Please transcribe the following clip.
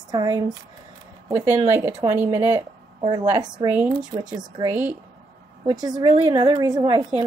Times within like a 20-minute or less range, which is great, which is really another reason why I can't